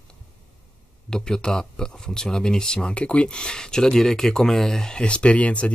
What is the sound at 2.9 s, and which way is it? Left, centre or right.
Speech, left.